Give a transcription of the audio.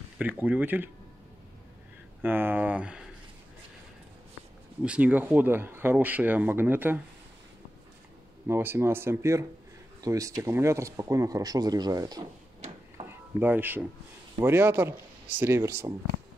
Прикуриватель. У снегохода хорошая магнета на 18 ампер. То есть аккумулятор спокойно, хорошо заряжает. Дальше. Вариатор с реверсом.